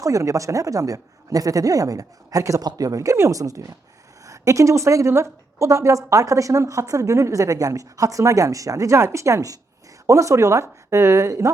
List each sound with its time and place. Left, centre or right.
0.0 s a woman's voice: right